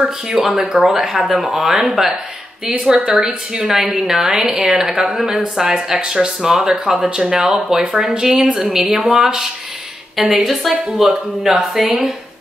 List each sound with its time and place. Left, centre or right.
0.0 s speech: centre
0.5 s speech: centre
2.9 s a woman's voice: right
3.5 s speech: centre